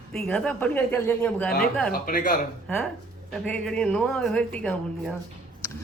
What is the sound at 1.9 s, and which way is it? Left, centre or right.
Speech, left.